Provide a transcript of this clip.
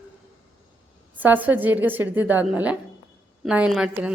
ಸಾಸಿವೆ ಜೀರಿಗೆ ಸಿಡ್ದಿದ್ದಾದಮೇಲೆ ನಾ ಏನು ಮಾಡ್ತೀನಿ.